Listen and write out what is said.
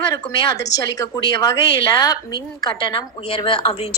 அனைவருக்குமே அதிர்ச்சி அளிக்கக்கூடிய வகையில மின் கட்டணம் உயர்வு அப்படின்ற.